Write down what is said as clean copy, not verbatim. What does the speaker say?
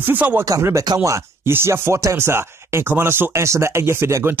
FIFA World Cup no bɛka ho a, yɛhyia four times a nkɔmɔ no so ɛnhyɛ da ɛnyɛ fɛ de. Going.